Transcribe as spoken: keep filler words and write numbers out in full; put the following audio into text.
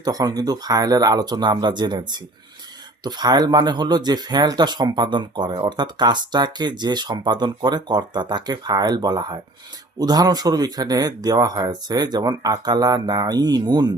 তখন কিন্তু ফাইলের আলোচনা আমরা জেনেছি। তো ফাইল মানে হলো যে ফেলটা সম্পাদন করে, অর্থাৎ কাজটাকে যে সম্পাদন করে কর্তা, তাকে ফাইল বলা হয়। উদাহরণস্বরূপ এখানে দেওয়া হয়েছে, যেমন আকালা নাইমুন।